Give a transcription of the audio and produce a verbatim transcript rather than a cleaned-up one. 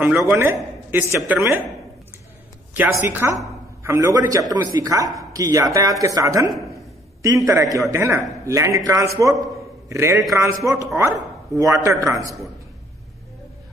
हम लोगों ने इस चैप्टर में क्या सीखा? हम लोगों ने चैप्टर में सीखा कि यातायात के साधन तीन तरह के होते हैं ना, land transport, rail transport और वाटर ट्रांसपोर्ट।